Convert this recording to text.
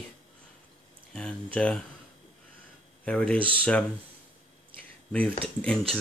And there it is, moved into